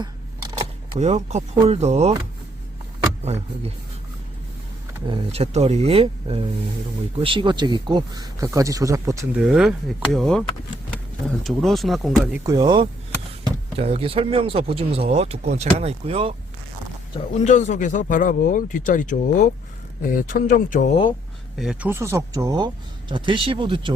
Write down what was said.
있고요. 컵 홀더, 여기 재떨이, 이런 거 있고요. 시거잭 있고 갖가지 조작 버튼들 있고요. 자, 안쪽으로 수납 공간 있고요. 자, 여기 설명서, 보증서 두꺼운 책 하나 있고요. 자, 운전석에서 바라본 뒷자리 쪽, 천정 쪽, 조수석 쪽, 자, 대시보드 쪽.